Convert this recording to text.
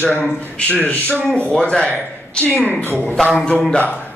生是生活在净土当中的。